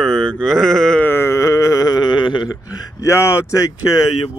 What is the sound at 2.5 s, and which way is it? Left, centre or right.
Speech, left.